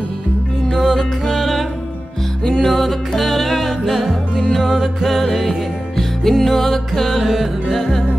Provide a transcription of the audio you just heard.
We know the color, we know the color of love. We know the color, yeah. We know the color of love.